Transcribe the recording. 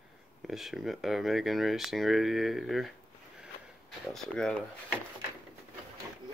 Megan Racing radiator. Also got a